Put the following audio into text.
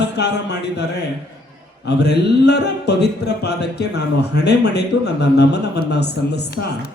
ಸಹಕಾರ ಮಾಡಿದ್ದಾರೆ. ಅವರೆಲ್ಲರ ಪವಿತ್ರ ಪಾದಕ್ಕೆ ನಾನು ಹಣೆ ಮಣೆದು ನನ್ನ ನಮನವನ್ನ ಸಲ್ಲಿಸ್ತಾ.